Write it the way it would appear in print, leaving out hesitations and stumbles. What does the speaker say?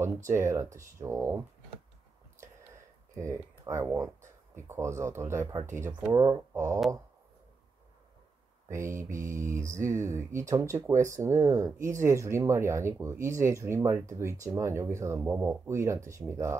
번째라는 뜻이죠. Okay, I want because a 돌다이 party is for a babies. 이 점 찍고 s는 is의 줄임말이 아니고요. is의 줄임말일 때도 있지만 여기서는 뭐뭐의란 뜻입니다.